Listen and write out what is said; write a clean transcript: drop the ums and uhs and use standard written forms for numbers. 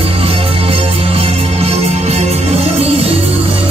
(no speech)